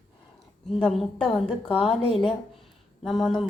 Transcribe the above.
இந்த முட்டை வந்து காலையில் நம்ம வந்து.